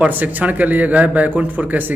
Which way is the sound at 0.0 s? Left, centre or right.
Right.